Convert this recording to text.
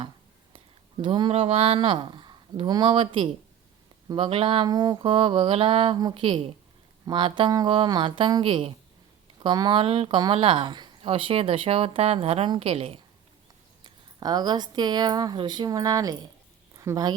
धूम्रवान धूमवती, बगलामुख बगलामुखी, मातंग मातंगी, कमल कमला असे दशावतार धारण केले. अगस्त्य ऋषी म्हणाले.